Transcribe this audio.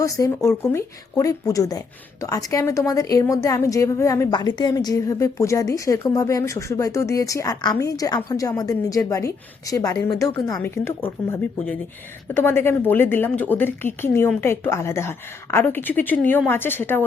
Same ওরকমই করে পুজো দেয়। তো আজকে আমি তোমাদের এর মধ্যে আমি যেভাবে আমি বাড়িতে আমি যেভাবে পূজা দিই সেরকমভাবে আমি শ্বশুরবাড়িতেও দিয়েছি। আর আমি যে এখন যে আমাদের নিজের বাড়ি, সেই বাড়ির মধ্যেও কিন্তু আমি কিন্তু ওরকমভাবেই পুজো দিই। তো তোমাদেরকে আমি বলে দিলাম যে ওদের কী কী নিয়মটা একটু আলাদা হয়। আরও কিছু কিছু নিয়ম আছে, সেটা।